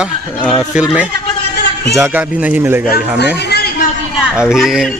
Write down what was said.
Field में जगह भी नहीं मिलेगा यहाँ में। अभी।